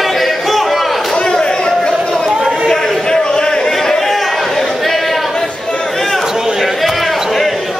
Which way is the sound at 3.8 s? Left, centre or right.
Centre.